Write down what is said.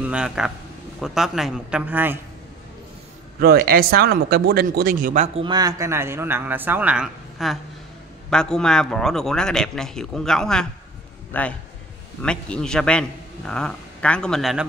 Cặp của top này 120. Rồi E6 là một cây búa đinh của thương hiệu Bakuma. Cái này thì nó nặng là 6 lạng ha. Bakuma vỏ đồ cũng rất là đẹp này, hiệu con gấu ha. Đây, Made in Japan. Đó, cán của mình là nó.